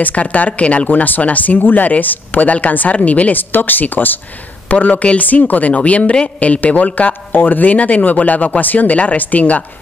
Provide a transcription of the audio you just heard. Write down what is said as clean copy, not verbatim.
Descartar que en algunas zonas singulares pueda alcanzar niveles tóxicos, por lo que el 5 de noviembre el PEVOLCA ordena de nuevo la evacuación de la Restinga